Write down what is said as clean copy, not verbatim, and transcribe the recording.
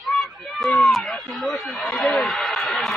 15, nothing, nothing. All day.